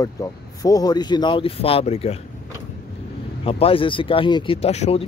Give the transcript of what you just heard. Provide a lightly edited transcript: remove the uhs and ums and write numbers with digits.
Forro original de fábrica. Rapaz, esse carrinho aqui tá show de